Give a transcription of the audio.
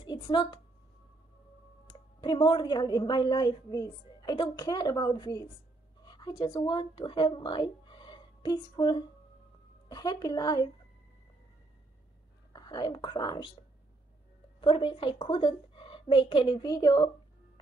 It's not primordial in my life, this. I don't care about this. I just want to have my peaceful, happy life. I'm crushed. For this, I couldn't make any video.